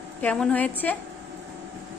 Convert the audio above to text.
কেমন হয়েছে?